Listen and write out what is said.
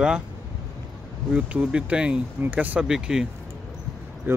O YouTube não quer saber que eu